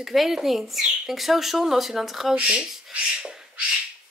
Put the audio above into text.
Ik weet het niet. Vind ik zo zonde als hij dan te groot is.